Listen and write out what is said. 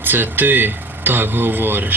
Це ти так говориш.